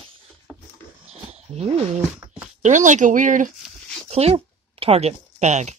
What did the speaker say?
Ooh. They're in like a weird clear Target bag.